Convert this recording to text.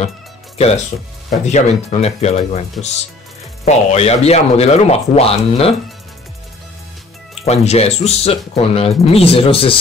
che adesso praticamente non è più alla Juventus. Poi abbiamo della Roma Juan Jesus con misero.